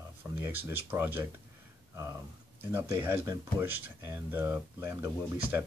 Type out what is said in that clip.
From the Exodus project. An update has been pushed, and Lambda will be stepped.